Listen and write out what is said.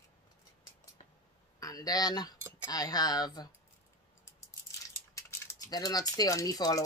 And then I have, better not stay on me for a